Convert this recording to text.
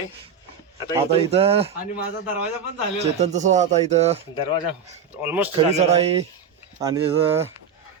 आता इथं आणि माझा दरवाजा पण झालेला. चेतनचं सुद्धा आता इथं दरवाजा ऑलमोस्ट खरी चढाई आणि त्याचं.